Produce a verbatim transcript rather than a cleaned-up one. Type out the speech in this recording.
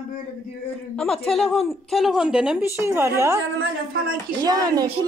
Böyle bir diyor ölür. Ama telefon telefon denen bir şey var ya. Canım hani falan kişi Yani. ölmüş.